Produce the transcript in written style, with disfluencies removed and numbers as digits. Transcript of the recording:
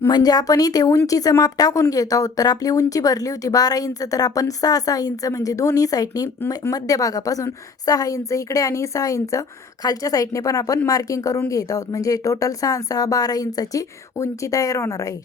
म्हणजे आपण इथे उंचीचं माप टाकून घेत आहोत. तर आपली उंची भरली होती 12 इंच, तर आपण 6-6 इंच म्हणजे दोन्ही साईडनी मध्यभागापासून 6 इंच इकडे आणि 6 इंच खालच्या साईडने पण आपण मार्किंग करून घेत आहोत. म्हणजे टोटल 6 6 12 इंचाची उंची तयार होणार आहे.